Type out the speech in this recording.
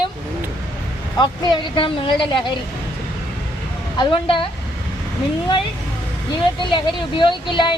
ഒക്കെ ആയിരിക്കണം നിങ്ങളുടെ ലഹരി. അതുകൊണ്ട് നിങ്ങൾ ജീവിതത്തിൽ ലഹരി ഉപയോഗിക്കില്ല.